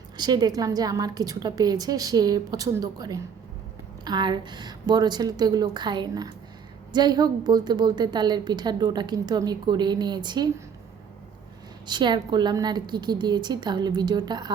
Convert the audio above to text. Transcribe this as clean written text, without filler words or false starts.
সে দেখলাম যে আমার কিছুটা পেয়েছে, সে পছন্দ করে। আর বড় ছেলে তো এগুলো খায় না। যাই হোক, বলতে বলতে তালের পিঠার ডোটা কিন্তু আমি করে নিয়েছি। শেয়ার করলাম না আর কী কী দিয়েছি, তাহলে ভিডিওটা।